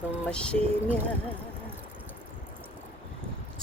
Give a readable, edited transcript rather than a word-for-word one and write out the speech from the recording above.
마시며.